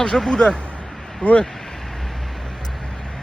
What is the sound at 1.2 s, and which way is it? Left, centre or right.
Speech, left.